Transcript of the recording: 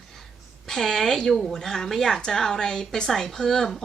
แพ้อยู่นะคะ ไม่อยากจะเอาอะไรไปใส่เพิ่ม